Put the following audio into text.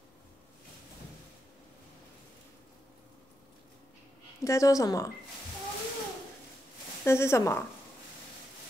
你在做什么？那是什么？